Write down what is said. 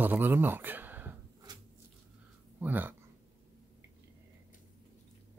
A little bit of milk. Why not?